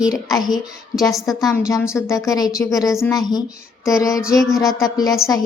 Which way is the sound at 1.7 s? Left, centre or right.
Centre.